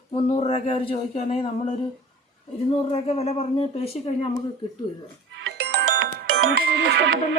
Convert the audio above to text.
300 രൂപയൊക്കെ അവർ ചോദിക്കുകയാണെങ്കിൽ നമ്മളൊരു 200 രൂപയൊക്കെ വില പറഞ്ഞ് പേശി കഴിഞ്ഞാൽ നമുക്ക് കിട്ടും ഇത്. ഇന്നത്തെ വീഡിയോ ഇഷ്ടപ്പെട്ടല്ലോ.